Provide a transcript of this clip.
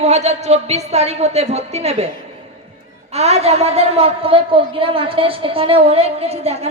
2024 তারিখ হতে ভর্তি নেবে। আজ আমাদের মক্তবে প্রোগ্রাম আছে, সেখানে অনেক কিছু দেখানো।